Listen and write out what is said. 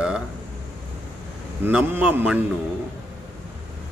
ನಮ್ಮ ಮಣ್ಣು.